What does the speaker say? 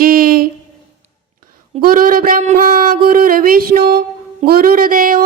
गुरुर्ब्रह्मा गुरुर्विष्णू गुरुर्देव.